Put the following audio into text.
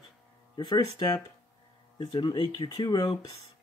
Your first step is to make your two ropes.